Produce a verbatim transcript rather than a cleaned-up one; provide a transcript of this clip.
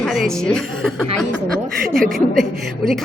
탈의실. 다이소. 야, 근데 우리.